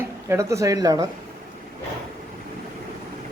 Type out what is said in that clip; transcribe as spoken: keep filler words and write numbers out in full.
ഇടത്ത് സൈഡിലാണ്.